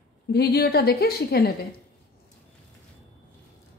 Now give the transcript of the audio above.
ভিডিওটা দেখে শিখে নেবে।